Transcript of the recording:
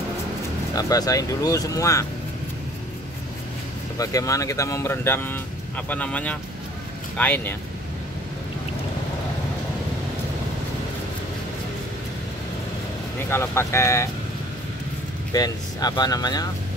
Kita basahin dulu semua. Sebagaimana kita mau merendam apa namanya kain ya. Ini kalau pakai benz apa namanya?